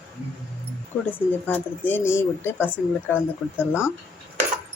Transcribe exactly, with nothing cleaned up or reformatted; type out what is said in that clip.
கூட்டு செஞ்ச பாத்திரத்தையே நெய் விட்டு பசங்களுக்கு கலந்து கொடுத்துடலாம்.